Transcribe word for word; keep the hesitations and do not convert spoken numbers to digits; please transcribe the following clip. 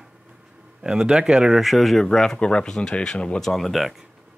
And the deck editor shows you a graphical representation of what's on the deck.